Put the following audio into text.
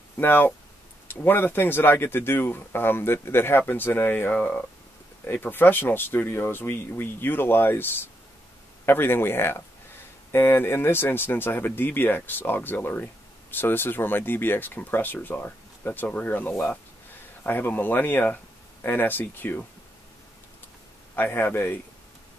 Now, one of the things that I get to do that happens in a professional studio is we utilize everything we have. And in this instance, I have a DBX auxiliary. So this is where my DBX compressors are. That's over here on the left. I have a Millennia NSEQ. I have a